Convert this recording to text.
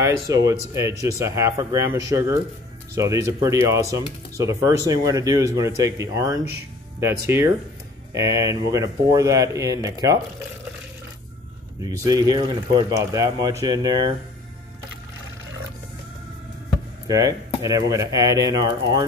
So it's just a half a gram of sugar. So these are pretty awesome. So the first thing we're going to do is we're going to take the orange that's here and we're going to pour that in the cup. You can see here, we're going to put about that much in there. Okay, and then we're going to add in our orange.